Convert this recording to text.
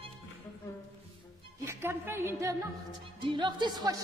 Ich גנב'ע אין דער נאַכט, די נאַכט איז.